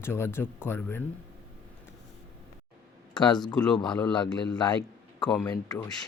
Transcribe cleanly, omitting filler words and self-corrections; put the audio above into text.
যোগাযোগ করবেন। কাজগুলো ভালো লাগলে লাইক, কমেন্ট ও।